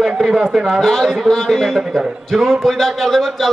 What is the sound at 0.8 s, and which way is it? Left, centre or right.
A man's voice, centre.